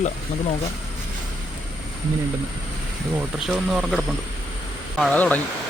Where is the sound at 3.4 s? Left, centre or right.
Centre.